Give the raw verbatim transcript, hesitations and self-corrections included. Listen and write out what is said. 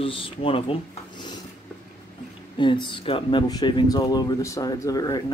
Is one of them. And it's got metal shavings all over the sides of it right now.